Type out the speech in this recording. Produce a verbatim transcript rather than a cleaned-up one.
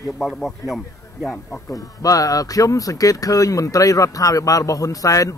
យោបល់របស់ខ្ញុំយ៉ាងអរគុណ។ បាទខ្ញុំសង្កេតឃើញមន្ត្រីរដ្ឋាភិបាលរបស់ហ៊ុនសែន។